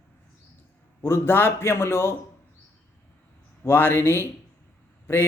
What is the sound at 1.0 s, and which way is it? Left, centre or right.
Speech, left.